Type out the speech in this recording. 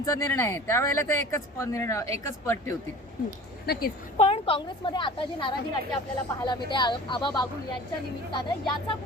निर्णय आहे, त्यावेळेला ते एकच निर्णय, एकच पद ठेवतील. नक्कीच. पण काँग्रेसमध्ये आता जे नाराजी नाट्य आपल्याला पाहायला मिळते आबा बागुल यांच्या निमित्तानं, याचा